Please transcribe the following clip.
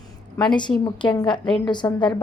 మనిషి ముఖ్యంగా రెండు సందర్భాలు.